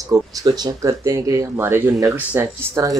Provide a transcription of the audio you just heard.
इसको चेक करते हैं कि हमारे जो नगेट्स हैं किस तरह के।